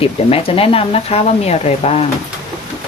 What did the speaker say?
ดิบเดี๋ยวแม่จะแนะนำนะคะว่ามีอะไรบ้าง